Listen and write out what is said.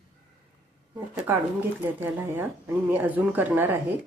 आता काढून घेतल्या त्या लाह्या आणि मी अजून करणार आहे.